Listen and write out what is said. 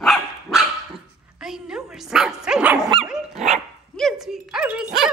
I know, we're so excited, isn't we? Yes, we are. We're so